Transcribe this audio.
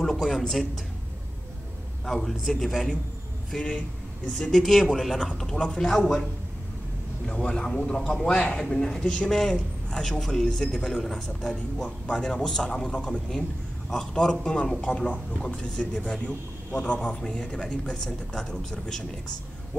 قيم Z أو ال Z value في ال Z table اللي أنا حطيته لك في الأول، اللي هو العمود رقم 1 من ناحية الشمال. هشوف ال Z value اللي أنا حسبتها دي، وبعدين أبص على العمود رقم 2، اختار القيمة المقابلة لقيمة ال Z value واضربها في 100، تبقى دي ال percent بتاعت ال observation X.